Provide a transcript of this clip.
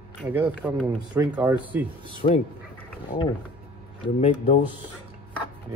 I got it from Shrink RC. Shrink. Oh, they make those.